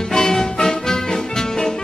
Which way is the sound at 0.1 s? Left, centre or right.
Left.